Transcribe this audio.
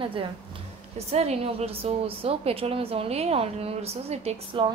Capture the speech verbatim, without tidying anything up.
It's a renewable resource. So petroleum is only non-renewable resource. It takes long.